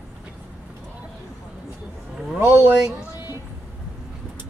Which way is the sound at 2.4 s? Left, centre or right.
Right.